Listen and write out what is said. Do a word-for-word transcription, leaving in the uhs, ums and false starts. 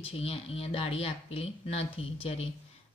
છે. અહીંયા અહીંયા ડાળી આપેલી નથી. જ્યારે.